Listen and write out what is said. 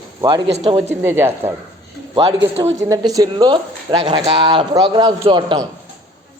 వాడికి ఇష్టం వచ్చిందే చేస్తాడు. వాడికి ఇష్టం వచ్చిందంటే సెల్లో రకరకాల ప్రోగ్రామ్స్ చూడటం.